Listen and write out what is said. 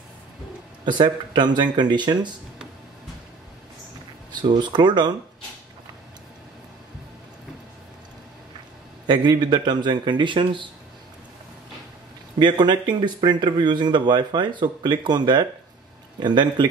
Accept terms and conditions. So scroll down, agree with the terms and conditions. We are connecting this printer using the Wi-Fi, so click on that and then click.